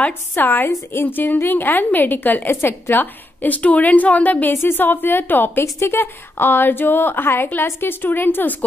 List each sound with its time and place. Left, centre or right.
0.3 s a woman's voice: left
4.5 s a woman's voice: left
5.6 s a woman's voice: left